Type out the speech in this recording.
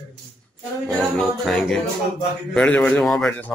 और लोग खाएंगे। बैठ जाओ, बैठ जाओ, वहाँ बैठ जाओ।